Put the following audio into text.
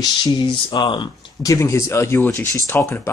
She's giving his eulogy. She's talking about.